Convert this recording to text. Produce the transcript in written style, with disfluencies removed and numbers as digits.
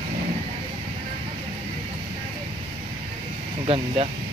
Ang ganda.